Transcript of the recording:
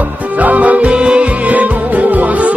za maminu.